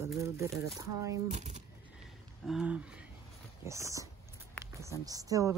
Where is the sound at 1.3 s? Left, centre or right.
Right.